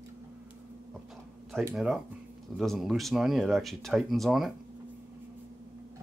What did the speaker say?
Tighten it up. So it doesn't loosen on you, it actually tightens on it.